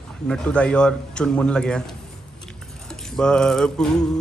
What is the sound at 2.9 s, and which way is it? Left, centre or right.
Mantra, centre.